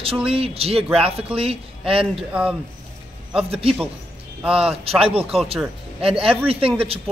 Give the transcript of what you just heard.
Geographically, and of the people, tribal culture, and everything that